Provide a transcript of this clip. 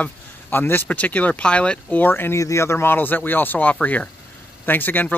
On this particular Pilot or any of the other models that we also offer here. Thanks again for